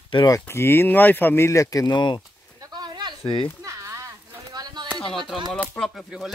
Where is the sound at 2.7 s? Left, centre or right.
Right.